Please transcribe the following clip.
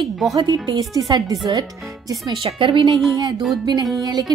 एक बहुत ही टेस्टी सा डिजर्ट जिसमें शक्कर भी नहीं है, दूध भी नहीं है, लेकिन।